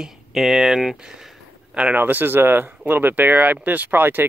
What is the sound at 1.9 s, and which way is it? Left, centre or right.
Speech, right.